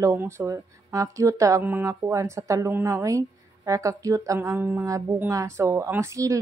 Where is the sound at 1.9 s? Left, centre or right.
Right.